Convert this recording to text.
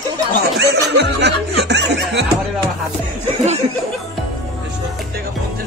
আমার বাবা হাত। 70 টাকা 50।